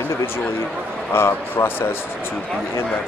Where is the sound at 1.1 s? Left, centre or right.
Left.